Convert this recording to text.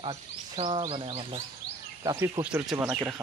अच्छा बनाया, मतलब काफ़ी खूबसूरत से बना के रखा।